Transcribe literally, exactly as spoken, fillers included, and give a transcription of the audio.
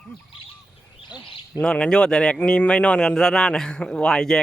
นอนกันโยดแต่แรกนี่ไม่นอนกันซะนานนะวายแยก.